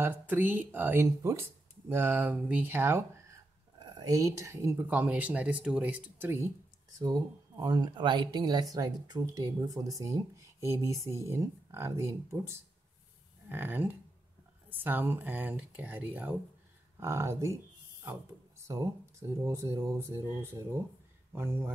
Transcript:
Are three inputs. We have 8 input combination, that is 2 raised to 3. So on writing, let's write the truth table for the same. A, B, C in are the inputs, and sum and carry out are the output. So 0 0 0 0 1 1.